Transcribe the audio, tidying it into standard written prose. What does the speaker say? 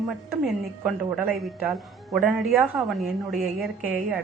மட்டும் எண்ணிக்கொண்டு உடலை விட்டால் உடனடியாக அவன் என்னுடைய இயற்கையை.